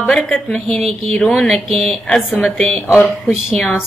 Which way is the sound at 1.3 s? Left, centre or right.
Centre.